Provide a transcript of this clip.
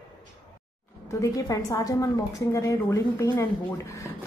तो देखिए फ्रेंड्स, आज हम अनबॉक्सिंग कर रहे हैं rolling pin and board.